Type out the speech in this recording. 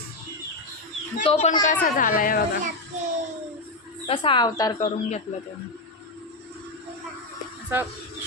तो पण कसा झालाय बघा, कसा अवतार करून घेतला त्याने असं.